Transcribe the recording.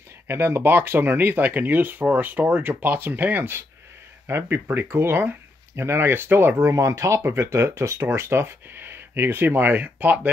And then the box underneath I can use for storage of pots and pans. That'd be pretty cool, huh? And then I can still have room on top of it to store stuff. You can see my pot.